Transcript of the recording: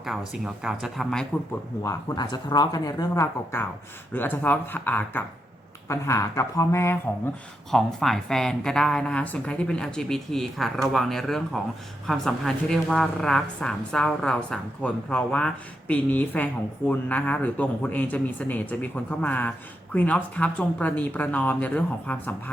ก่าๆสิ่งเก่าๆจะทำให้คุณปวดหัว คุณอาจจะทะเลาะกันในเรื่องราวเก่าๆ หรืออาจจะทะเลาะกับ ปัญหากับพ่อแม่ของฝ่ายแฟนก็ได้นะคะ ส่วนใครที่เป็น LGBT ค่ะ ระวังในเรื่องของความสัมพันธ์ที่เรียกว่ารักสามเศร้าเราสามคน เพราะว่าปีนี้แฟนของคุณนะคะ หรือตัวของคุณเองจะมีเสน่ห์จะมีคนเข้ามา Queen of Cups จงประนีประนอมในเรื่องของความสัมพันธ์